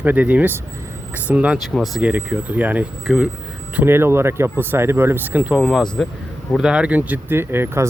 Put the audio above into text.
Dediğimiz kısımdan çıkması gerekiyordu. Yani tünel olarak yapılsaydı böyle bir sıkıntı olmazdı. Burada her gün ciddi kaza.